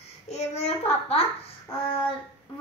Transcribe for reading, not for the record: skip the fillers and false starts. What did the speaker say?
ये मेरे पापा।